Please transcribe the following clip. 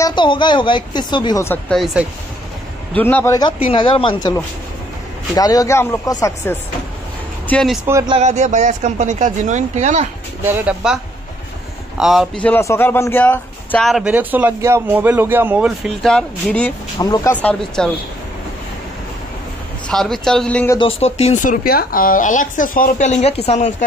तो होगा ही होगा, 3100 भी हो सकता है, ऐसा ही जुड़ना पड़ेगा, 3000 मान चलो। गाड़ी हो गया हम लोग का success. Chain sprocket लगा दिया बजाज कंपनी का जेन्युइन, ठीक है ना। इधर है डब्बा और पीछे वाला सॉकर बन गया, 4 ब्रेक सो लग गया, मोबाइल हो गया, मोबाइल फिल्टर, गिरी हम लोग का सर्विस चार्ज लेंगे दोस्तों 300 रुपया और अलग से 100 रुपया लेंगे किसान का।